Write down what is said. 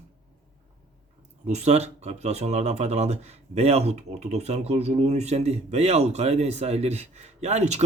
Ruslar kapitülasyonlardan faydalandı veyahut Ortodoksların koruculuğunu üstlendi veyahut Karadeniz sahilleri yani.